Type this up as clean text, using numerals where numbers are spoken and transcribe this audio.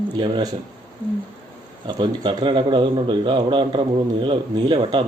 ഇല്ലേ അവിനാശൻ? അപ്പം കട്ടറിനിട കൂടെ അതുകൊണ്ടുണ്ടോ ഇവിടെ അവിടെ കണ്ടാ മുഴുവൻ നീല നീല വെട്ടാൻ.